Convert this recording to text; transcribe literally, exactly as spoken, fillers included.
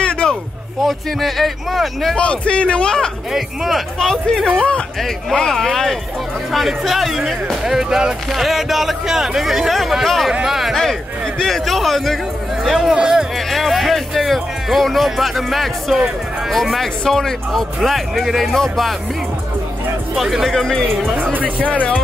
Though? fourteen and eight months, nigga. fourteen and what? Eight months. fourteen and what? Eight months, All right. I'm trying to tell you, nigga. Every dollar count. Every dollar count, nigga. You heard my dog. Mine, hey, you did yours, nigga. Yeah, what? And L Prince, nigga, don't know about the Maxo or Maxoni or Black, nigga. They know about me. Fucking nigga mean, man. C B County.